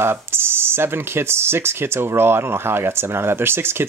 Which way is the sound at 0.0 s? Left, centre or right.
Right.